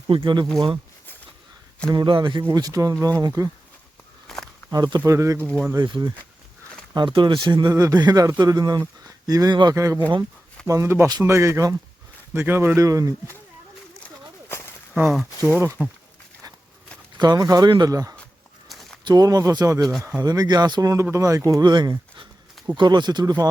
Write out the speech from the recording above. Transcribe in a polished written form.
കുളിക്കാൻ വേണ്ടി പോവാണ്. ഇനി ഇവിടെ അലക്കി കുളിച്ചിട്ട് വന്നിട്ട് വേണം നമുക്ക് അടുത്ത പരിപാടിയിലേക്ക് പോകാൻ. ലൈഫിൽ അടുത്ത പരിപാടി, ഇന്നത്തെ ഡേന്റെ അടുത്ത പരിപാടി എന്നാണ് ഈവനിങ് വാക്കിനൊക്കെ പോകണം. വന്നിട്ട് ഭക്ഷണം ഉണ്ടാക്കി കഴിക്കണം. ഇതൊക്കെയാണ് പരിപാടികൾ ഇനി. ആ, ചോറ് വെക്കണം. കാരണം കറി ഉണ്ടല്ലോ, ചോറ് മാത്രം വെച്ചാൽ മതിയല്ലോ. അതിന് ഗ്യാസ് ഉള്ളതുകൊണ്ട് പെട്ടെന്ന് ആയിക്കോളൂ. ഒരു തേങ്ങ കുക്കറിൽ വെച്ചിട്ട്.